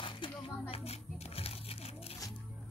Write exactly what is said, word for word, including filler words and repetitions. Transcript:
Gumangat.